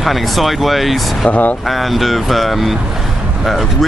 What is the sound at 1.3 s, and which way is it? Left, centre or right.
Speech, left.